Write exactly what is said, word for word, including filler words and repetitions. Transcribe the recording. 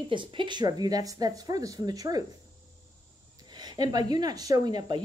This picture of you that's that's furthest from the truth. And by you not showing up, by